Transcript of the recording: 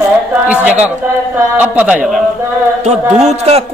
इस जगह का अब पता चला। तो दूध का।